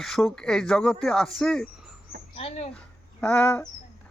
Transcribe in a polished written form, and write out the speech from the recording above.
সুখ এই জগতে আছে? হ্যাঁ।